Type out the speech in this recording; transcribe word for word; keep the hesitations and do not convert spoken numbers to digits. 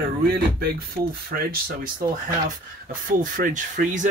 A really big full fridge, so we still have a full fridge freezer.